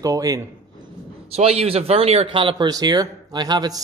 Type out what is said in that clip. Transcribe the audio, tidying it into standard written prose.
Go in. So I use a vernier calipers here. I have it.